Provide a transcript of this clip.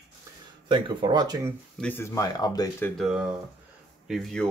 Thank you for watching. This is my updated review.